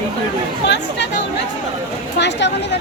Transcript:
পাঁচটা দাও না, পাঁচটা ওখানে।